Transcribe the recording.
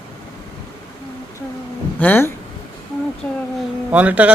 হ্যাঁ, অনেক টাকা।